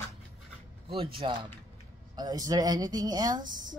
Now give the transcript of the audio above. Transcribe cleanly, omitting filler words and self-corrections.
Good job. Is there anything else?